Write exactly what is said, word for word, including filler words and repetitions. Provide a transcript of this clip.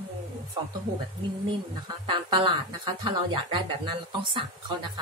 ฟองเต้าหู้แบบนิ่มๆนะคะ ตามตลาดนะคะ ถ้าเราอยากได้แบบนั้นเราต้องสั่งเขานะคะ